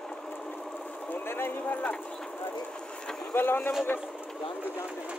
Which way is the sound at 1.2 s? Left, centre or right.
Left.